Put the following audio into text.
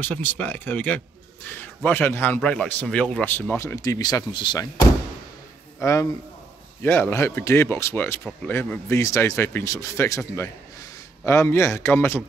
7 spec, there we go. Right-hand handbrake, like some of the older Aston Martin, DB7 was the same. Yeah, but I hope the gearbox works properly. I mean, these days they've been sort of fixed, haven't they? Yeah, gunmetal.